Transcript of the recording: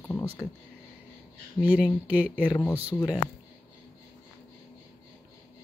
Conozcan. Miren qué hermosura.